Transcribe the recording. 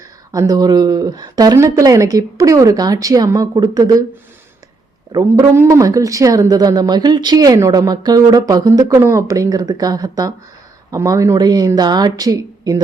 அந்த ஒரு தருணத்தில் எனக்கு இப்படி ஒரு காட்சியை அம்மா கொடுத்தது ரொம்ப ரொம்ப மகிழ்ச்சியாக இருந்தது. அந்த மகிழ்ச்சியை என்னோட மக்களோட பகிர்ந்துக்கணும் அப்படிங்கிறதுக்காகத்தான் அம்மாவினுடைய இந்த ஆட்சி, இந்த